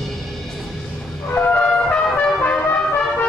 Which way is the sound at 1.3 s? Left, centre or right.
Left.